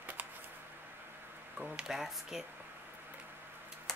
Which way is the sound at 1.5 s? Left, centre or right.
Centre.